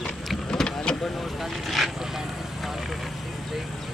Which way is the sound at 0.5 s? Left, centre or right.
Centre.